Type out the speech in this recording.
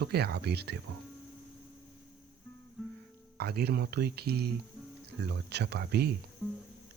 তোকে আবির দেব। আগের মতোই কি লজ্জা পাবি?